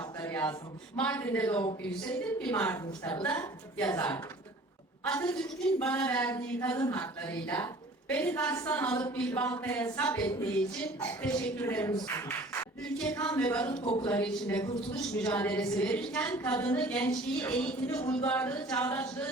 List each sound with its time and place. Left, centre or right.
0.2 s a sound: centre
0.9 s a woman's voice: centre
3.2 s a woman's voice: centre
13.8 s speech: left
14.1 s a woman's voice: centre